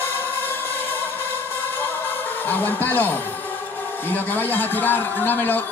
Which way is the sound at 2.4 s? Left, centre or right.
Left.